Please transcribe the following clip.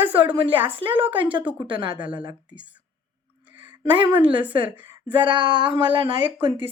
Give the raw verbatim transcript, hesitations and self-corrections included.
सोड म्हणले, असल्या लोकांच्या तू कुठं नादाला लागतीस? नाही म्हणलं सर, जरा आम्हाला ना एकोणतीस.